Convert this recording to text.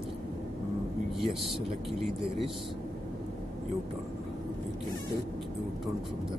Yes, luckily there is U-turn. You can take U-turn from that.